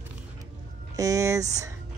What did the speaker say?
Is